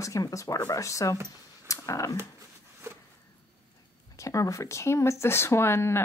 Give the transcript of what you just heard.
Also came with this waterbrush. So I can't remember if it came with this one.